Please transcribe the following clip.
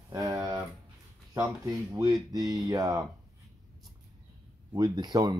Something with the sewing.